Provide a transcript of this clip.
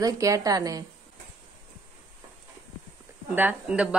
ஏதோ கேட்டானே. இந்த.